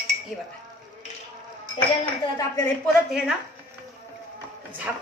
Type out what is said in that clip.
हे बघा, त्याच्यानंतर आता आपल्याला हे परत हे ना.